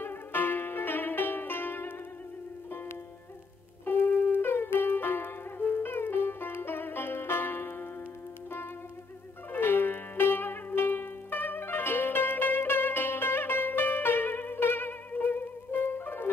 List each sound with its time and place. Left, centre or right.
0.0 s music: left
3.8 s music: left
9.5 s music: left